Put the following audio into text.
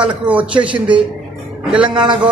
వాళ్ళకు వచ్చేసింది. తెలంగాణ.